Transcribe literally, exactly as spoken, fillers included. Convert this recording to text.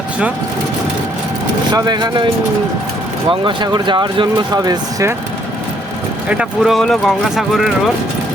সব এখানে ওই গঙ্গাসাগর যাওয়ার জন্য সব এসছে। এটা পুরো হলো গঙ্গাসাগরের রোড।